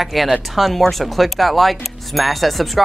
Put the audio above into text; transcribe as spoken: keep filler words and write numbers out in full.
And a ton more, so click that like, smash that subscribe.